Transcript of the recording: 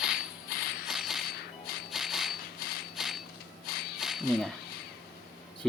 นี่ไง